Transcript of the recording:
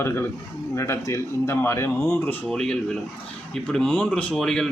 அவர்களிடத்தில் இந்த மாதிரி 3 சோழிகள் விழும். இப்படி 3 சோழிகள்.